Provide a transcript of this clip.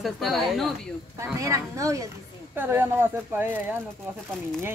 Estaba de novio. Cuando eran novios, dice. Pero ya no va a ser para ella, ya no va a ser para mi niña.